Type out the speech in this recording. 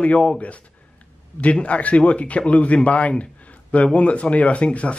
August didn't actually work. It kept losing bind. The one that's on here, I think